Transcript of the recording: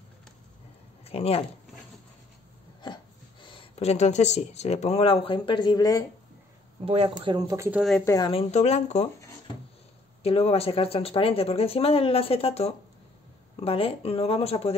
Genial. Pues entonces sí, si le pongo la aguja imperdible, voy a coger un poquito de pegamento blanco, que luego va a secar transparente, porque encima del acetato, ¿vale? No vamos a poder.